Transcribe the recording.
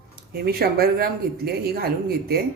हे मी 100 ग्राम घेतली आहे, ही घालून घेते.